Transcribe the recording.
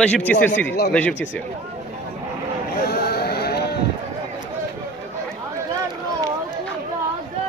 الله يجيب تيسير سيدي، الله يجيب تيسير.